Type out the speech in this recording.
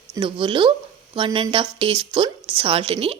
నువ్వులు, 1.5 tea spoon సాల్ట్ని.